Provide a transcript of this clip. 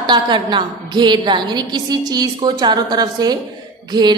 करना, घेरना, यानी किसी चीज को चारों तरफ से घेर।